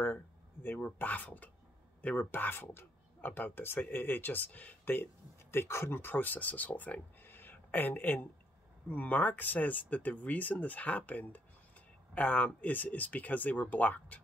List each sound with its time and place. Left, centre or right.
0.0 s speech: left